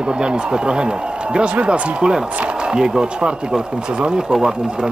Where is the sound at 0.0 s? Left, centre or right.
Right.